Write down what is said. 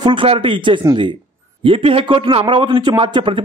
Full clarity ఇచ్చేసింది. AP హైకోర్టును అమరావతి నుంచి మార్చే.